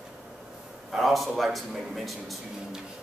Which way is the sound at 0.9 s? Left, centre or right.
Centre.